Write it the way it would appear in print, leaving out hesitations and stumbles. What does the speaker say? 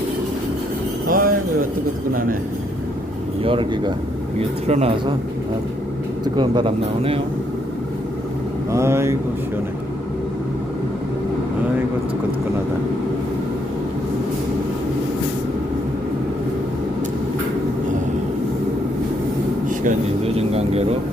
아이고, 뜨끈뜨끈하네. 열기가 이게 틀어놔서 뜨거운 바람 나오네요. 아이고, 시원해. 아이고, 뜨끈뜨끈하다. 시간이 늦은 관계로.